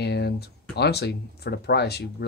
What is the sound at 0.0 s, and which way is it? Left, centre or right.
Speech, left.